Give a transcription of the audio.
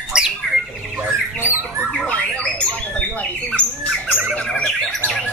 Qua nhà thờ Duy Hòa thì xuống.